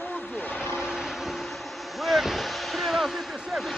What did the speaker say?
Гудзу. Ви три рази ти все.